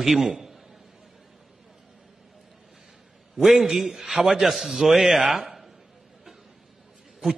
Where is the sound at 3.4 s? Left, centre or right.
Centre.